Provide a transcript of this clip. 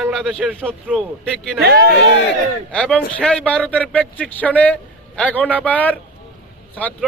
বাংলাদেশের শত্রু, ঠিক কিনা? এবং সেই ভারতের প্রেসক্রিপশনে এখন আবার ছাত্র।